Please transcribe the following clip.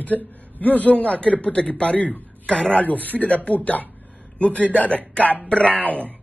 Yo zonga aquele puta que pariu, caralho, filho da puta, não te dá cabrão.